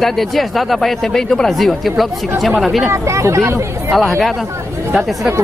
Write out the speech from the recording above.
De Dias da Bahia também do Brasil. Aqui o Blog Chiquitinha Maravilha, cobrindo a largada da terceira.